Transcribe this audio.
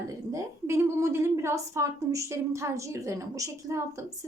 Benim bu modelim biraz farklı, müşterimin tercihi üzerine bu şekilde yaptım. Siz